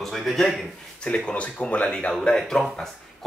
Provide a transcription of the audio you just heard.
Soy de Yegen. Se le conoce como la ligadura de trompas.